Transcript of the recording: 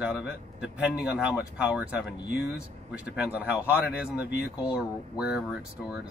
Out of it, depending on how much power it's having to use, which depends on how hot it is in the vehicle or wherever it's stored.